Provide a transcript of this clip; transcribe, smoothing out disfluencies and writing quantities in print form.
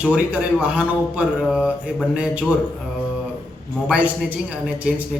ચોરી કરેલ વાહનો ઉપર એ બંને ચોર મોબાઈલ સ્નેચિંગ અને ચેન સ્નેચિંગ.